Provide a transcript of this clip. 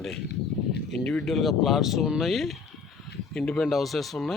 ఇండివిజువల్గా ప్లాట్స్ ఉన్నాయి, independent houses ఉన్నాయి.